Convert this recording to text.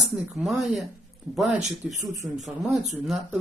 Власник має бачити всю цю інформацію на